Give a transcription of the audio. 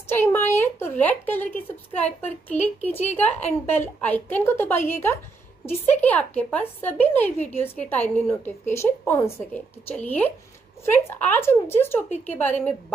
Time आए हैं तो रेड कलर के सब्सक्राइब पर क्लिक कीजिएगा and bell icon को दबाइएगा, जिससे कि आपके पास सभी नई वीडियोस के टाइमली नोटिफिकेशन पहुंच सके। तो चलिए फ्रेंड्स, आज हम जिस टॉपिक के बारे में